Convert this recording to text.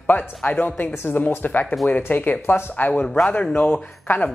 But I don't think this is the most effective way to take it. Plus, I would rather know kind of